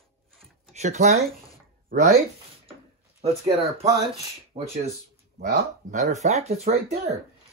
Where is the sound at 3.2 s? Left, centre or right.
Right.